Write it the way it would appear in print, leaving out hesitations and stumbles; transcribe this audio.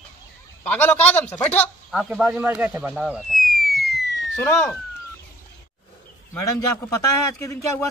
पागल हो का एकदम से, बैठो। आपके बाबूजी मर गए थे, भंडारा हुआ था। सुनो मैडम जी, आपको पता है आज के दिन क्या हुआ?